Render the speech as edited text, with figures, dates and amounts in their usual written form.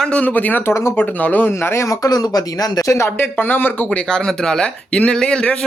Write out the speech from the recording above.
ஆண்டு வந்து பார்த்தீங்கன்னா தொடங்கப்பட்டிருந்தாலும் நிறைய மக்கள் வந்து பார்த்தீங்கன்னா இந்த அப்டேட் பண்ணாமல் இருக்கக்கூடிய காரணத்தினால இந்நிலையில் ரேஷன்.